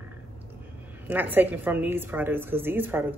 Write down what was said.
Not taking from these products because these products